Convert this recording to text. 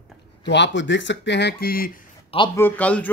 तो आप देख सकते हैं कि अब कल जो।